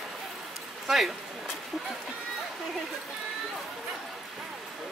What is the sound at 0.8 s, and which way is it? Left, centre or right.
Speech, centre.